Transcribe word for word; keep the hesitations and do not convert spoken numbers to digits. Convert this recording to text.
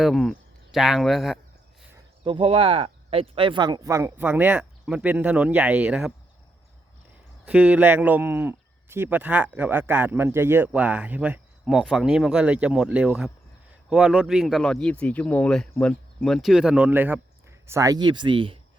ริ่มจางไปแล้วครับ เพราะว่าไอ้ไอ้ฝั่งฝั่งฝั่งเนี้ยมันเป็นถนนใหญ่นะครับ คือแรงลมที่ปะทะกับอากาศมันจะเยอะกว่าใช่ไหมหมอกฝั่งนี้มันก็เลยจะหมดเร็วครับ เพราะว่ารถวิ่งตลอด ยี่สิบสี่ ชั่วโมงเลย เหมือนเหมือนชื่อถนนเลยครับ สาย ยี่สิบสี่